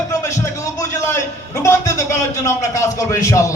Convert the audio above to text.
সেটাকে উপজেলায় রূপান্তরিত করার জন্য আমরা কাজ করবো ইনশাআল্লাহ।